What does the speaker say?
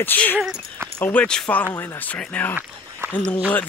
A witch following us right now in the woods.